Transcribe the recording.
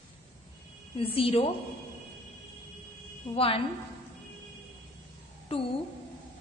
0, 1, 2.